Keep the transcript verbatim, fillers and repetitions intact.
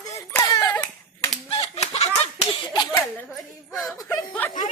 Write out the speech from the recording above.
বল Hari বল।